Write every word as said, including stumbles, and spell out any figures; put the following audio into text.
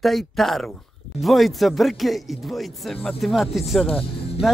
Tajtaru. Dvojica brke i dvojica matematičara.